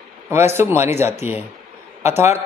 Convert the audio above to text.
वह शुभ मानी जाती है। अर्थात।